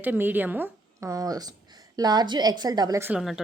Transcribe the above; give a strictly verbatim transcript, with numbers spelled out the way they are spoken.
అయితే medium, large, X L, double X L ఉన్నట్టు.